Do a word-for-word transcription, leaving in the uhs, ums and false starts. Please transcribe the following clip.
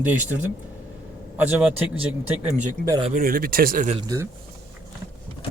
Değiştirdim. Acaba tekleyecek mi teklemeyecek mi, beraber öyle bir test edelim dedim.